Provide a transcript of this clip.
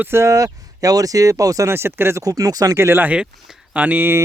यावर्षी पावसानं शेतकऱ्याचं खूप नुकसान केलेलं आहे आणि.